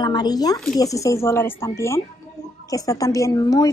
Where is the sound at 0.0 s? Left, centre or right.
Centre.